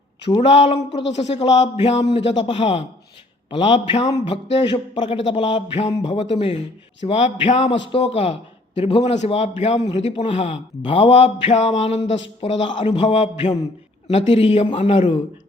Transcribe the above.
చూడాలంకృత శశికలాభ్యాం నిజతపః ఫలాభ్యాం భక్తేషు ప్రకటిత ఫలాభ్యాం భవతు మే శివాభ్యామస్తోక త్రిభువన శివాభ్యాం హృది పునః భావాభ్యామానందస్ఫురద అనుభవాభ్యం నతిరీయం అన్నారు.